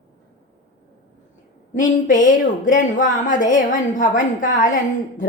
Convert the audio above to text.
നിൻ പേരുഗ്രൻ വാമദേവൻ ഭവൻ കാലൻ.